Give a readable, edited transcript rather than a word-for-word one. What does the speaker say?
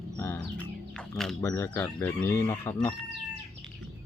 เนี่ยบรรยากาศแบบนี้เนาะครับเนาะ